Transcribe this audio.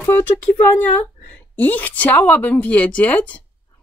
Twoje oczekiwania i chciałabym wiedzieć,